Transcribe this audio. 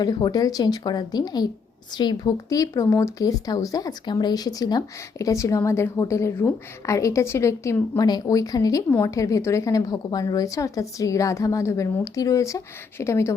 Hotel change করার দিন এই শ্রী ভক্তি প্রমোদ গেস্ট হাউসে আজকে আমরা এসেছিলাম। এটা ছিল আমাদের হোটেলের রুম, আর এটা ছিল একটি মানে ওইখানেরই মঠের ভেতরে এখানে ভগবান রয়েছে, অর্থাৎ শ্রী রাধা মাধবের মূর্তি রয়েছে। সেটা আমি।